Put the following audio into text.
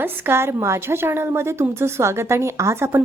नमस्कार, माझ्या चॅनलमध्ये तुमचं स्वागत आणि आज आपण